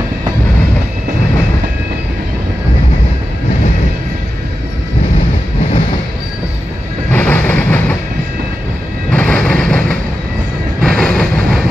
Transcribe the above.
(no speech)